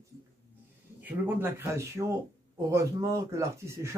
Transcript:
Sur le monde de la création, heureusement que l'artiste est